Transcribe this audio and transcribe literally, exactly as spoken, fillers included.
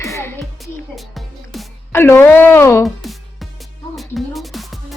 ฮัลโหล ต้องกินนี่ลูก.